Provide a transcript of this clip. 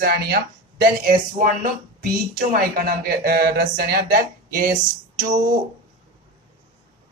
ചെയ്യാം. Then S1ഉം P2 ആയിക്കാണ്ട് നമുക്ക് represent ചെയ്യാം. Then S2.